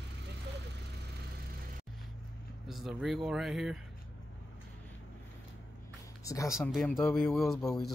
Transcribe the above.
This is the Regal right here. It's got some BMW wheels, but we just